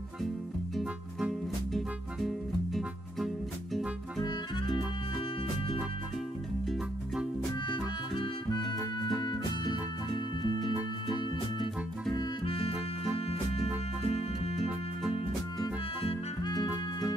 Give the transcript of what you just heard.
(no speech)